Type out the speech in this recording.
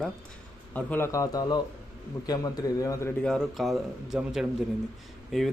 అర్హుల ఖాతాలో ముఖ్యమంత్రి రేవంత్ రెడ్డి గారు జమ చేయడం జరిగింది. ఈ.